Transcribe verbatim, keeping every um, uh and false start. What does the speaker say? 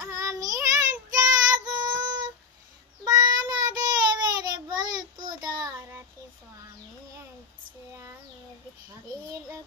ಸ್ವಾಮಿ ಹಂಚಾಗು ಬಾನದೇವರೆ ಬಲ್ಪುದಾರತಿ ಸ್ವಾಮಿ ಹಂಚಾದಿ.